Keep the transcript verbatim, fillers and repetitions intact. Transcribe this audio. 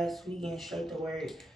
We getting straight to work.